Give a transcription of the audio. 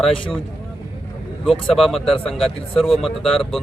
धाराशिव लोकसभा मतदारसंघातील सर्व मतदार.